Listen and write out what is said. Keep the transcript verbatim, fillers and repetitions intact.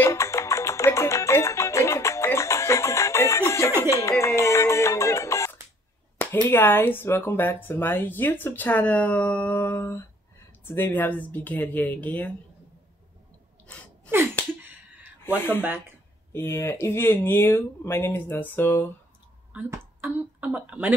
Hey guys, welcome back to my YouTube channel. Today we have this big head here again. Welcome back. Yeah, if you're new, my name is Naso. I'm, I'm, I'm, my name.